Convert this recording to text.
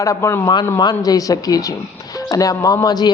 પણ માંડ માંડ જઈ શકીએ છીએ. અને આ મામાજી.